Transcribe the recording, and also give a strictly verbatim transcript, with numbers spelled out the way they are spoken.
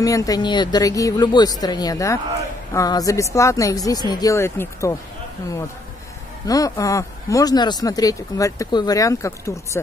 Документы, они дорогие в любой стране, да. А, за бесплатно их здесь не делает никто. Вот. Но а, можно рассмотреть такой вариант, как Турция.